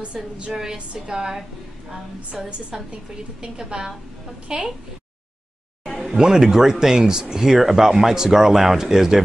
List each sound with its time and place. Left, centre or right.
0.2 s a woman's voice: centre
6.0 s speech: centre